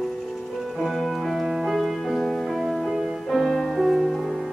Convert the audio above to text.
(no speech)